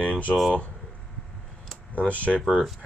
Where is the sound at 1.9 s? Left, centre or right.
Left.